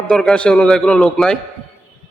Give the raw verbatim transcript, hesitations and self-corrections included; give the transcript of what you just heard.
দরকার সে অনুযায়ী কোনো লোক নাই।